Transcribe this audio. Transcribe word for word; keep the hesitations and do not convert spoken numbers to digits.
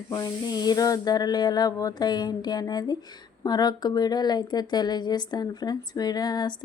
పోయింది. ఈరోజు ధరలు ఎలా పోతాయి ఏంటి అనేది మరొక వీడియోలో అయితే తెలియజేస్తాను ఫ్రెండ్స్. వీడియో.